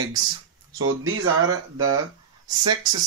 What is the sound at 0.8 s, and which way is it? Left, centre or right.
Speech, right.